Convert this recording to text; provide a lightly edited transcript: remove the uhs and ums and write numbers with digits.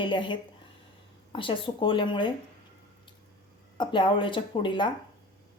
आहेत. अशा सुकवल्यामुळे आपल्या आवळ्याच्या फोडीला.